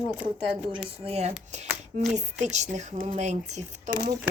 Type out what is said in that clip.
Круте дуже своє містичних моментів. Тому.